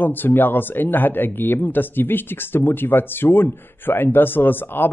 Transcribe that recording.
Zum Jahresende hat ergeben, dass die wichtigste Motivation für ein besseres